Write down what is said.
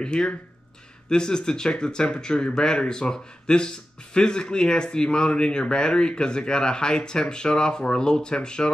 Here, this is to check the temperature of your battery. So this physically has to be mounted in your battery because it got a high temp shutoff or a low temp shutoff.